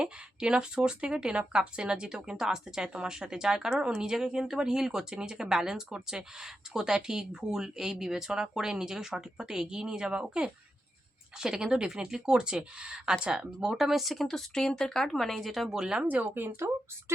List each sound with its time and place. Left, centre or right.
0.0 s speech: centre
15.7 s speech: centre
16.1 s speech: right